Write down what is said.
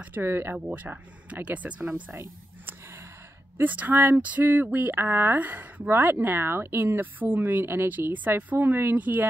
After our water. I guess that's what I'm saying. This time too, we are right now in the full moon energy. So full moon here.